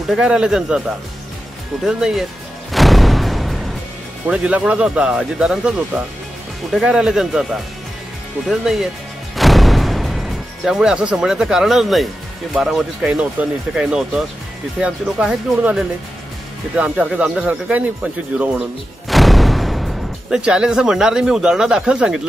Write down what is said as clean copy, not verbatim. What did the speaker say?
कुठे काय राहिलं त्यांचं आता? कुठेच नाही आहेत. पुणे जिल्हा कोणाचा होता? अजितदादांचाच होता. कुठे काय राहिलं त्यांचं आता? कुठेच नाही आहेत. त्यामुळे असं समजण्याचं कारणच नाही की बारामतीत काही नव्हतं आणि इथे काही नव्हतं. तिथे आमचे लोक आहेत निवडून आलेले. तिथे आमच्यासारखं जामनेरसारखं काही नाही 25-0 म्हणून. नाही, चॅलेंज असं म्हणणार नाही, मी उदाहरणादाखल सांगितलं.